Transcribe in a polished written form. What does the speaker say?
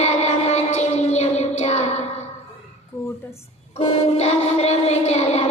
चिन्यं च कूटस्थ्रमचलं।